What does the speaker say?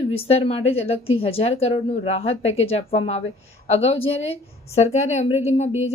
વિસ્તાર માટે જ અલગથી 1000 કરોડનું રાહત પેકેજ આપવામાં આવે. અગાઉ જ્યારે સરકારે અમરેલીમાં બે